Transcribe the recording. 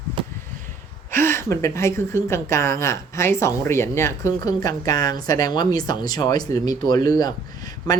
มันเป็นไพ่ครึ่งครึ่งๆกลางๆอ่ะไพ่สองเหรียญเนี่ยครึ่งครึ่งกลางๆ แสดงว่ามี2 choice หรือมีตัวเลือกมัน